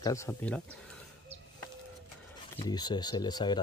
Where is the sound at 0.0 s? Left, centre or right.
Centre.